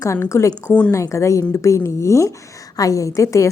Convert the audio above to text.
కనుకులు ఎక్కువ ఉన్నాయి కదా ఎండిపోయినాయి, అవి అయితే.